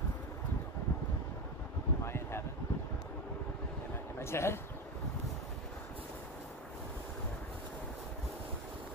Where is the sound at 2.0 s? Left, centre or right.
Left.